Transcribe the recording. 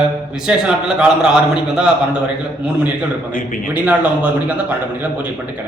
விசேஷ நாட்களில் காலம்பரம் 6 மணிக்கு வந்தால் 12 வரைக்கும் 3 மணி வரைக்கும் இருப்பாங்க. இருப்பீங்க. விடிநாளில் 9 மணிக்கு வந்தால் 12 மணிக்கெல்லாம் பூஜை பண்ணிட்டு.